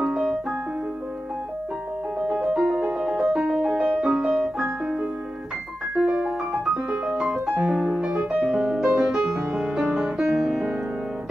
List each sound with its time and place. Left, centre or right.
0.0 s music: centre
2.2 s music: centre
6.0 s piano: centre
7.3 s piano: centre
7.6 s music: centre